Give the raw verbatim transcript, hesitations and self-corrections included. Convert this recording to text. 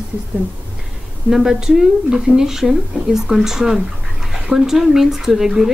System. Number two definition is control. Control means to regulate.